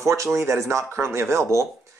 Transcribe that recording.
Unfortunately, that is not currently available.